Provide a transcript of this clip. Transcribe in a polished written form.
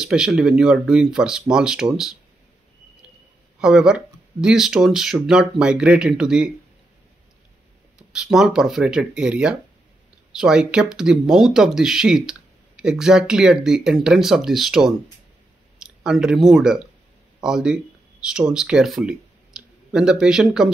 Especially when you are doing for small stones. However, these stones should not migrate into the small perforated area. So I kept the mouth of the sheath exactly at the entrance of the stone and removed all the stones carefully. When the patient comes